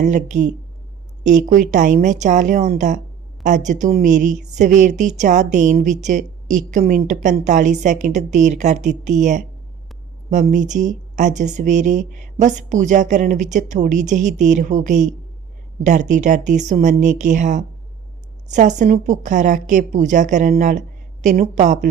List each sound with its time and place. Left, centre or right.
0.0 s a woman's voice: right